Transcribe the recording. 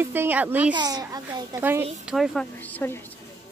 Thing at least Okay, 20, 25, 20.